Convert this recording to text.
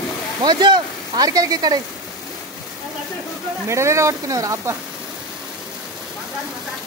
మోజు ఆడికెళ్ళకి ఇక్కడ మెడలేనే పట్టుకునేవారు అబ్బా.